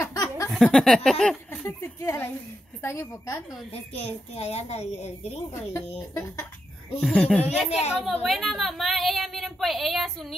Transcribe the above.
Se están enfocando. Es que allá anda el gringo y Es que como buena mamá, ella, miren pues, ella su niña.